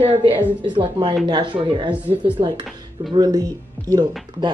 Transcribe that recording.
Care of it as if it's like my natural hair, as if it's like really, you know,